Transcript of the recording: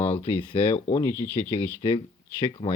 6 ise 12 çekiliştir çıkmayan.